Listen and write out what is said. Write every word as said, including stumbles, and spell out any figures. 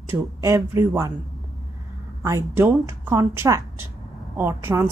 To everyone. I don't contract or transfer.